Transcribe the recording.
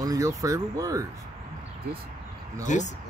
One of your favorite words. This? No. This.